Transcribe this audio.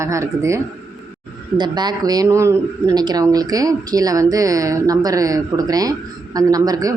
அழகாக இருக்குது. இந்த பேக் வேணும்னு நினைக்கிறவங்களுக்கு கீழே வந்து நம்பரு கொடுக்குறேன். அந்த நம்பருக்கு.